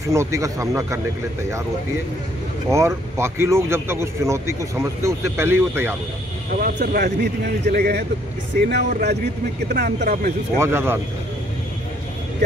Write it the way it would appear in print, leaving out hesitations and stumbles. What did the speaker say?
चुनौती का सामना करने के लिए तैयार होती है और बाकी लोग जब तक उस चुनौती को समझते हैं उससे पहले ही वो तैयार हो जाते हैं। अब आप सर राजनीति में भी चले गए हैं, तो सेना और राजनीति में कितना अंतर आप महसूस करते हैं? बहुत ज़्यादा अंतर है।